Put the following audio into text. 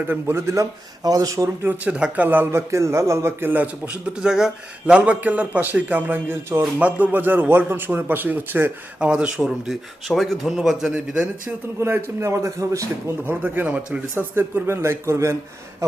আমি বলে দিলাম। আমাদের শোরুমটি হচ্ছে ঢাকা লালবাগ কেল্লা। লালবাগ কেল্লা হচ্ছে প্রসিদ্ধ একটি জায়গা। লালবাগ কেল্লার পাশেই কামরাঙ্গীর চর মাদ্দবাজার ওয়ালটন শোরুমের পাশেই হচ্ছে আমাদের শোরুমটি। সবাইকে ধন্যবাদ জানিয়ে বিদায় নিচ্ছি। নতুন কোনো আইটেম নিয়ে আবার দেখা হবে। সে পর্যন্ত ভালো থাকেন। আমার চ্যানেলটি সাবস্ক্রাইব করবেন, লাইক করবেন।